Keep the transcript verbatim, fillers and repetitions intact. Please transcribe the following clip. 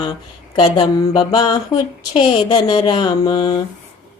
Kadamba బాహుచ్ఛేదన Rama.